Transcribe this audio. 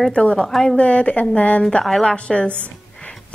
The little eyelid and then the eyelashes.